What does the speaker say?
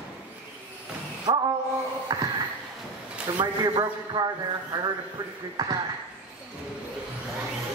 Uh-oh. There might be a broken car there. I heard a pretty big crack.